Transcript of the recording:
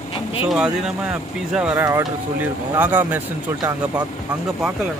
So அது இல்லாமல் பீஸா வேறு ஆர்டர் சொல்லியிருக்கோம். நாகா மெஸ்ன்னு சொல்லிட்டு அங்கே பார்க்கல.